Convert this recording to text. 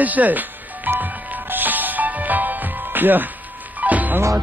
Shit. Yeah. I'm on.